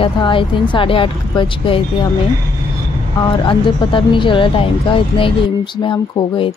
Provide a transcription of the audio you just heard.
था। I think 8:30 बज गए थे हमें और अंदर पता भी नहीं चला टाइम का, इतने गेम्स में हम खो गए।